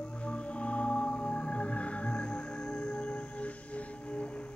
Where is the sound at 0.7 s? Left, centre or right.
Left.